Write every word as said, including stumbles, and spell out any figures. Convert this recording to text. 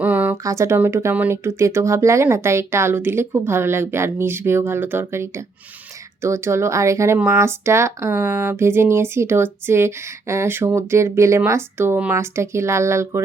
কাঁচা টমেটো কেমন একটু তেতো ভাব লাগে না, তাই একটা আলু দিলে খুব ভালো লাগবে আর মিশবেও ভালো তরকারিটা। তো চলো, আর এখানে মাছটা ভেজে নিয়েছি। এটা হচ্ছে সমুদ্রের বেলে মাছ। তো মাছটাকে লাল লাল করে।